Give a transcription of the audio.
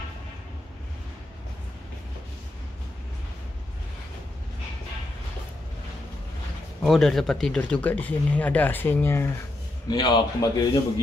Oh, dari tempat tidur juga di sini ada AC-nya. Ini oh, tempat tidurnya begini.